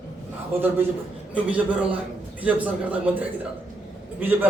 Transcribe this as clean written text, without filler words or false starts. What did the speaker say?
ನಾವು ಹೋದ್ರೆ ಬಿಜೆಪಿ, ನೀವು ಬಿಜೆಪಿ ಅವರಲ್ಲ, ಬಿಜೆಪಿ ಸರ್ಕಾರದಾಗ ಮಂತ್ರಿ ಆಗಿದ್ರಲ್ಲ, ಬಿಜೆಪಿ.